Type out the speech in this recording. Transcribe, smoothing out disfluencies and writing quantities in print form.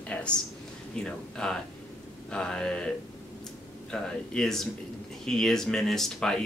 S. You know, he is menaced by